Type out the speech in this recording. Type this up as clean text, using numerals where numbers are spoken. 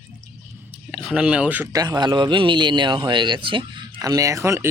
এখন আমি ওষুধটা ভালোভাবে মিলিয়ে নেওয়া হয়ে গেছে। আমি এখন।